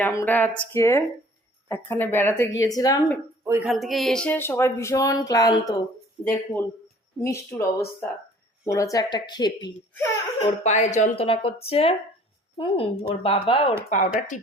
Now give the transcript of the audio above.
আমরা আজকে একখানে বেড়াতে গিয়েছিলাম, ওইখান থেকে এসে সবাই ভীষণ ক্লান্ত। দেখুন মিষ্টুর অবস্থা, মনে হচ্ছে একটা খেপি। ওর পায়ে যন্ত্রণা করছে। ওর বাবা ওর পাউডার।